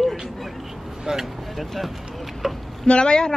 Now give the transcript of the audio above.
No la vayas a